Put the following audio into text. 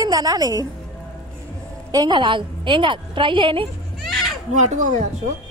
నాని? ఏం కాదు, ఆగు, ఏం కాదు, ట్రై చేయని. నువ్వు అటు పోవే హర్షు.